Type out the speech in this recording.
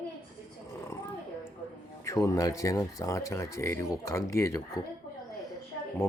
추운 날씨에는 쌍화차가 제일이고 감기에 좋고.